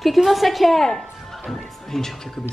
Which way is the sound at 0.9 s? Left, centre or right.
Centre.